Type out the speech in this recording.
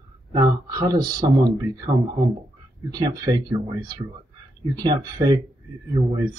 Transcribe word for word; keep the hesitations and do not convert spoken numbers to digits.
Now, how does someone become humble? You can't fake your way through it. You can't fake your way